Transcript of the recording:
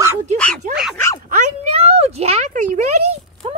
Go do some jumps. I know, Jack. Are you ready? Come